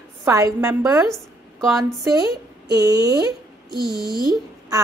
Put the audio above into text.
5 members. कौन से? A, E,